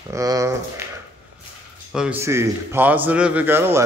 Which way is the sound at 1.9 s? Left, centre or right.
Centre.